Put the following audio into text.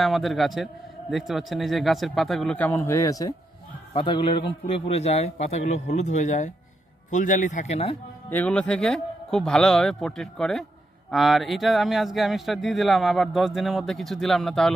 আমাদের গাছের দেখতে পাচ্ছেন এই যে গাছের পাতাগুলো কেমন হয়ে গেছে, পাতাগুলো এরকম পুড়ে পুড়ে যায়, পাতাগুলো হলুদ হয়ে যায়, ফুলজালি থাকে না। এগুলো থেকে খুব ভালোভাবে প্রোটেক্ট করে। আর এটা আমি আজকে অ্যামিস্টার দিয়ে দিলাম, আবার 10 দিনের মধ্যে কিছু দিলাম না, তাহলে।